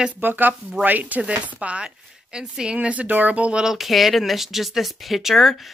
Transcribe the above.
This book up right to this spot and seeing this adorable little kid and this picture.